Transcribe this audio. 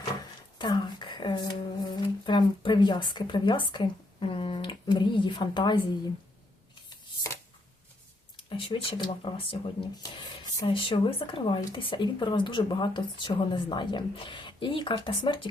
Так, прям прив'язки, прив'язки, мрії, фантазії. А що він ще думав про вас сьогодні? Що ви закриваєтеся, і він про вас дуже багато чого не знає. І карта смерті.